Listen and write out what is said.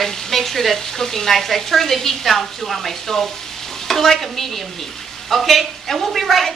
And make sure that it's cooking nice. I turn the heat down too on my stove to like a medium heat. Okay, and we'll be right